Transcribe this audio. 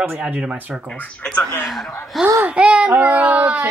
Probably add you to my circles. It's okay. I don't And we're on.